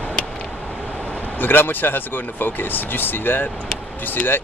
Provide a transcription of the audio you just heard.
Look at how much that has to go into focus. Did you see that? Did you see that?